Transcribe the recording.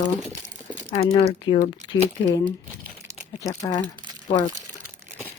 Knorr cube, chicken, at saka pork.